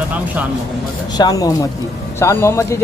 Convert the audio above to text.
मेरा नाम शान मोहम्मद है। शान मोहम्मद जी, शान मोहम्मद जी।